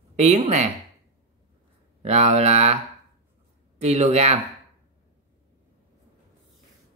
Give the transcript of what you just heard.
Tiếng nè, rồi là kg.